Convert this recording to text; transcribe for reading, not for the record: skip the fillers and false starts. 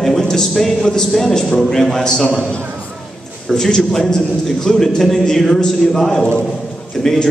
And went to Spain with the Spanish program last summer. Her future plans include attending the University of Iowa to major